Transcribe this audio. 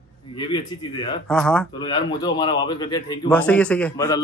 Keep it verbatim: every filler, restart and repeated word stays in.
ये भी अच्छी चीज़ है यार। हाँ हाँ। चलो यार, मुझे हमारा वापस कर दिया, thank you. बस सही है, सही है। बस।